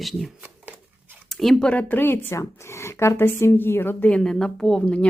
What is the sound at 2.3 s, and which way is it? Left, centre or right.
Speech, left.